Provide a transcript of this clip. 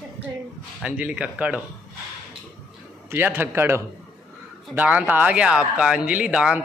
अंजलि कक्कड़ हो या थक्कड़ हो? दांत आ गया आपका अंजलि, दांत।